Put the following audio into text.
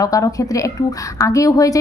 কারো ক্ষেত্রে একটু আগেও হয়ে যায়।